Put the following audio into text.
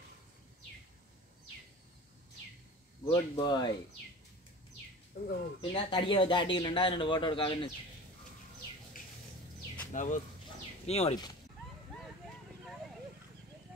Good boy. പിന്നെ തടിയെ വെച്ച് അടിക്കുന്നുണ്ട്, അതിനോട് ഫോട്ടോ എടുക്കാൻ. നീ ഓടി.